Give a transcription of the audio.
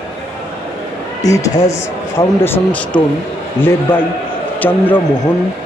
It has foundation stone laid by Chandra Mohan.